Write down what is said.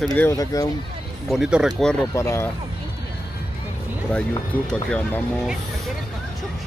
Este video se ha quedado un bonito recuerdo para YouTube. Aquí andamos.